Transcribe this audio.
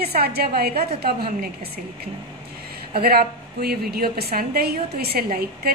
साथ जब आएगा तो तब हमने कैसे लिखना। अगर आपको ये वीडियो पसंद आई हो तो इसे लाइक करें।